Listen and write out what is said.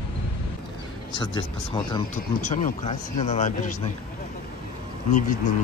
Сейчас здесь посмотрим. Тут ничего не украсили на набережной. Не видно.